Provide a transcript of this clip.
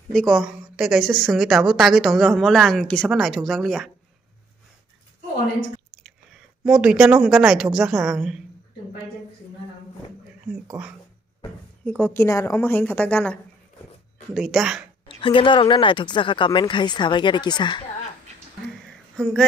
Iko tei kaisa swngwi tabuk tagwi tongjak, mole ang kisa phano naithokjakliya. Mo duita no hwnkhe naithokjakha ang. Iko. Iko kinar omo hai wngkha ta gana. Duita. Hwnkhe norokno naithokjakha comment khai sabai gari kisa. Hwnkhe.